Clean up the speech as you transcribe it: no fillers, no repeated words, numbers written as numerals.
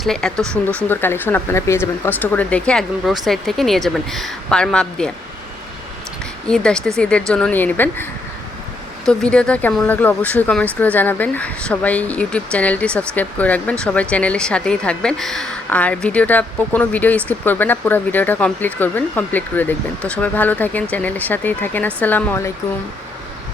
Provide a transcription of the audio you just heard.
এত সুন্দর সুন্দর কালেকশন আপনারা পেয়ে যাবেন। কষ্ট করে দেখে একদম রোড সাইড থেকে নিয়ে যাবেন পার মাপ দিয়ে। ঈদ আসতেছে, ঈদের জন্য নিয়ে নেবেন। তো ভিডিওটা কেমন লাগলো অবশ্যই কমেন্টস করে জানাবেন। সবাই ইউটিউব চ্যানেলটি সাবস্ক্রাইব করে রাখবেন, সবাই চ্যানেলের সাথেই থাকবেন। আর ভিডিওটা কোনো ভিডিও স্কিপ করবেন না, পুরো ভিডিওটা কমপ্লিট করবেন, কমপ্লিট করে দেখবেন। তো সবাই ভালো থাকেন, চ্যানেলের সাথেই থাকেন। আসসালামু আলাইকুম।